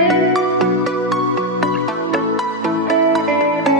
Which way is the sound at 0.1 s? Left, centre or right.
Centre.